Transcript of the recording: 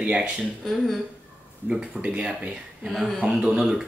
Reaction लुट put गया पे, है ना? हम दोनों लुट।